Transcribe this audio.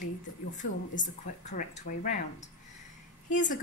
That your film is the correct way round. Here's a